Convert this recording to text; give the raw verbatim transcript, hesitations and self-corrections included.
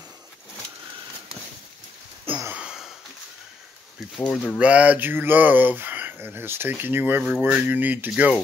Before the ride you love and has taken you everywhere you need to go.